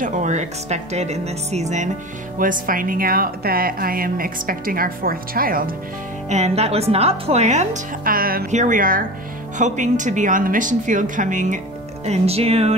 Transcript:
Or expected in this season was finding out that I am expecting our fourth child. And that was not planned. Here we are hoping to be on the mission field coming in June.